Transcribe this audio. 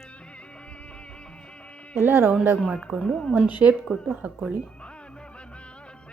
ಎಲ್ಲ ರೌಂಡಾಗಿ ಮಾಡಿಕೊಂಡು ಒಂದು ಶೇಪ್ ಕೊಟ್ಟು ಹಾಕ್ಕೊಳ್ಳಿ.